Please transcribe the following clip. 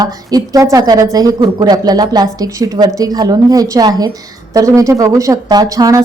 इतक्याच आकाराचे हे कुरकुरे आपल्याला प्लास्टिक शीटवरती घालून घ्यायचे आहेत. तर तुम्ही इथे बघू शकता, छान.